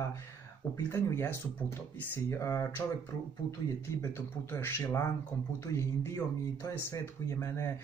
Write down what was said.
U pitanju jesu putopisi. Čovek putuje Tibetom, putuje Šrilankom, putuje Indijom i to je svet koji je mene